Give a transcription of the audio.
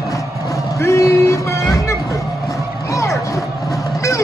The magnificent Marching.